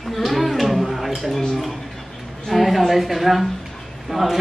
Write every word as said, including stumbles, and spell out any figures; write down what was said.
Mm. Ito, makakaisa na ako. Ay, isang rice ka lang.